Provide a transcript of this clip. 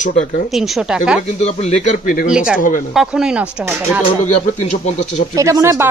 টাকা। 300 টাকা। এগুলো কিন্তু আপনার লেকার প্রিন্ট, এগুলো নষ্ট হবে না, কখনোই নষ্ট হবে না। এটা হলো কি আপনার 350 টাকা সবচেয়ে। এটা মনে হয়।